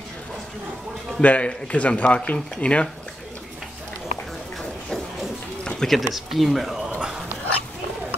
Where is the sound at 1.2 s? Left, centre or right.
Left.